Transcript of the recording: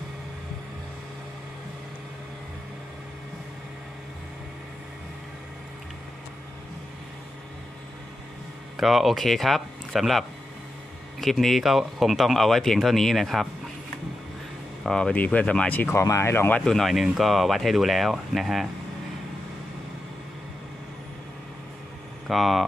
ก็โอเคครับสำหรับ คลิปนี้ก็คงต้องเอาไว้เพียงเท่านี้นะครับ ก็พอดีเพื่อนสมาชิกขอมาให้ลองวัดดูหน่อยหนึ่งก็วัดให้ดูแล้วนะฮะ ก็